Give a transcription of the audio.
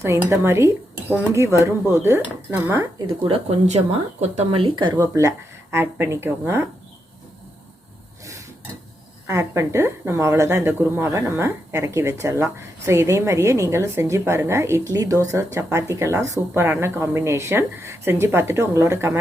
So இந்த மாதிரி பொங்கி வரும்போது நம்ம இது கூட கொஞ்சமாக கொத்தமல்லி கருவேப்பிலை ஆட் பண்ணிக்கோங்க. ஆட் பண்ணிட்டு நம்ம அவ்வளோதான், இந்த குருமாவை நம்ம இறக்கி வச்சிடலாம். ஸோ இதே மாதிரியே நீங்களும் செஞ்சு பாருங்கள். இட்லி, தோசை, சப்பாத்திக்கெல்லாம் சூப்பரான காம்பினேஷன். செஞ்சு பார்த்துட்டு உங்களோட கமெண்ட்.